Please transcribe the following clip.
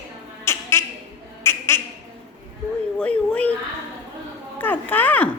ஓய் ஓய் ஓய் காக்கா.